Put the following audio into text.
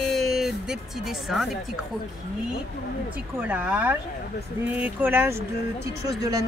Des petits dessins, des petits croquis, des petits collages, des collages de petites choses de la